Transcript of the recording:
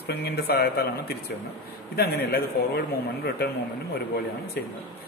സ്പ്രിങ്ങിന്റെ സഹായത്താലാണ് തിരിച്ചു വരുന്നത്. ഇതങ്ങനെയല്ല, ഇത് ഫോർവേഡ് മൂവ്മെന്റും റിട്ടേൺ മൂവ്മെന്റും ഒരുപോലെയാണ് ചെയ്യുന്നത്.